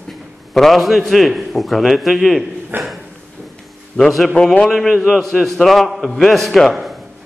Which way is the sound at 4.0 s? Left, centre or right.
Centre.